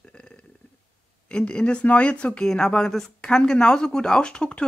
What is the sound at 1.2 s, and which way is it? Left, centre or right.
Speech, centre.